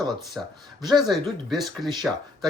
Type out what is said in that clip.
Вже зайдуть без кліща. Так.